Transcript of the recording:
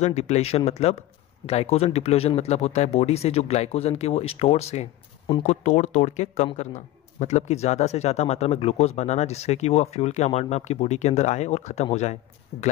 Depletion मतलब, glycogen depletion मतलब होता है बॉडी से जो ग्लाइकोजन के वो स्टोर्स हैं उनको तोड़ तोड़ के कम करना, मतलब कि ज़्यादा से ज़्यादा मात्रा में ग्लूकोज बनाना जिससे कि वो फ्यूल के अमाउंट में आपकी बॉडी के अंदर आए और ख़त्म हो जाए।